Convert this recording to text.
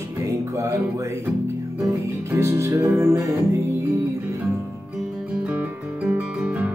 She ain't quite awake, but he kisses her and then he leaves.